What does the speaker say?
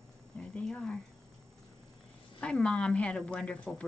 There they are. My mom had a wonderful